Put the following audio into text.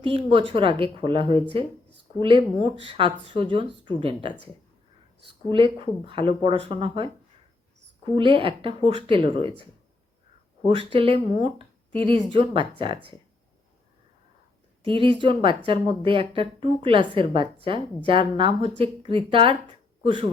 3 বছর আগে খোলা হয়েছে। স্কুলে মোট 700 জন স্টুডেন্ট আছে। স্কুলে খুব ভালো পড়াশোনা হয়। স্কুলে একটা হোস্টেলও রয়েছে। হোস্টেলে মোট 30 জন বাচ্চা আছে। 30 জন বাচ্চার মধ্যে একটা 2 ক্লাসের বাচ্চা, যার নাম হচ্ছে কৃতার্থ কুশবাহা।